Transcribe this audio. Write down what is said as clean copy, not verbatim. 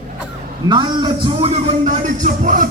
നല്ല ചൂലുകൊണ്ട് അടിച്ചു.